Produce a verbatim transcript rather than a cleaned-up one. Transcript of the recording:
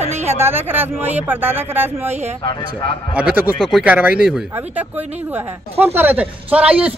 नहीं है, दादा के राज में वही है, परदादा के राज में वही है। अच्छा, अभी तक उस पर कोई कार्रवाई नहीं हुई? अभी तक कोई नहीं हुआ है। फोन कर रहे थे सर आइए।